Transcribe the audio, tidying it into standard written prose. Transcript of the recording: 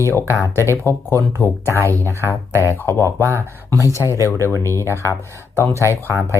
โอกาสจะได้พบคนถูกใจนะครับ แต่ขอบอกว่าไม่ใช่เร็วๆนี้นะครับ ต้องใช้ความพ